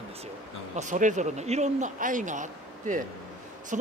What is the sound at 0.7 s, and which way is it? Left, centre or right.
Speech, right.